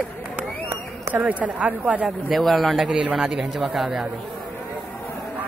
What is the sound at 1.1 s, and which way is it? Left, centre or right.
Speech, right.